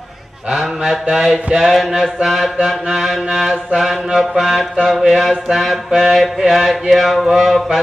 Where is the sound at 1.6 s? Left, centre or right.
Centre.